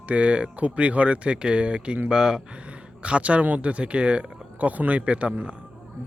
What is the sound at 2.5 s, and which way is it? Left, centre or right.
Speech, right.